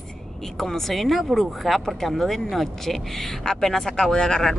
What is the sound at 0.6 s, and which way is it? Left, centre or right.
Speech, centre.